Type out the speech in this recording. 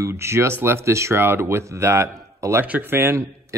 Just left this shroud with that electric fan.